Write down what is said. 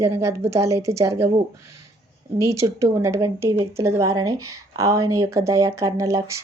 కనుక అద్భుతాలు అయితే జరగవు. నీ చుట్టూ ఉన్నటువంటి వ్యక్తుల ద్వారానే ఆయన యొక్క దయా, కరుణ, లక్ష.